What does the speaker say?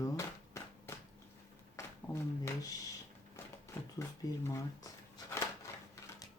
15 31 Mart.